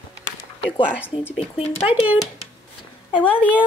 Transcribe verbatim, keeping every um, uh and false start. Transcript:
Your glass needs to be cleaned. Bye, dude. I love you.